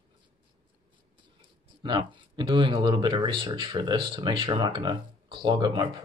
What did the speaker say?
Now, in doing a little bit of research for this to make sure I'm not going to clog up my